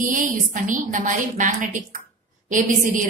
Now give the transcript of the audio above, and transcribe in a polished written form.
Use பண்ணி இந்த மாதிரி மேக்னெட்டிக் ஏபிசிடி.